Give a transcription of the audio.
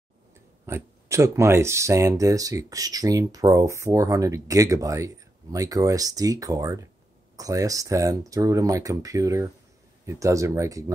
I took my SanDisk Extreme Pro 400 gigabyte micro SD card, class 10, threw it in my computer. It doesn't recognize.